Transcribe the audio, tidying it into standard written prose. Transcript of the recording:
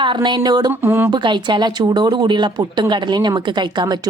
ആറുന്നതിനോടും മുമ്പ് കഴിച്ചാൽ ആ ചൂടോട് കൂടിയുള്ള പുട്ടും കടലയും നമുക്ക് കഴിക്കാൻ പറ്റും.